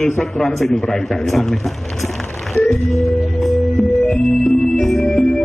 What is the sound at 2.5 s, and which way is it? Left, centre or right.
Music, right.